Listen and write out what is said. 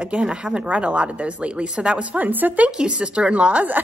Again, I haven't read a lot of those lately, so that was fun. So thank you, Sister-in-Laws.